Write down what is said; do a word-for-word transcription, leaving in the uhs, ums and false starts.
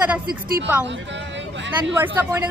కదా sixty pound, then what's the point?